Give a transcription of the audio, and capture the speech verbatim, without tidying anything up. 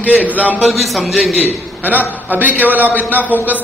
के एग्जाम्पल भी समझेंगे, है ना। अभी केवल आप इतना फोकस।